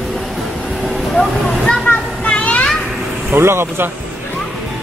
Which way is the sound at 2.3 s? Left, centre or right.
Left.